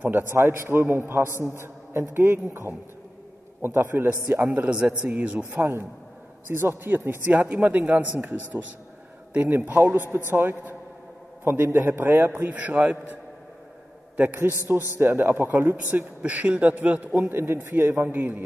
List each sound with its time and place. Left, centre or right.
0.3 s a man's voice: right
3.6 s a man's voice: right
4.6 s a man's voice: right
6.5 s a man's voice: right
14.1 s a man's voice: right
17.3 s a man's voice: right